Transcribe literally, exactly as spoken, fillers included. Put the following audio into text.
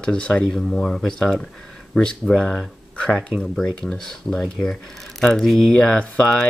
To the side even more without risk uh, cracking or breaking this leg here. Uh, the uh, thigh.